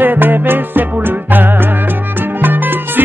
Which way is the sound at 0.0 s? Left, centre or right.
Right.